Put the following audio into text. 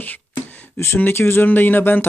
Üstündeki vizörünü de yine ben